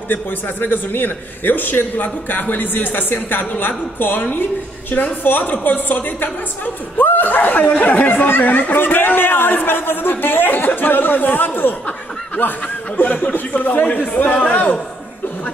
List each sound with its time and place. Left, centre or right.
0.1 s a woman's voice: left
13.0 s a woman's voice: left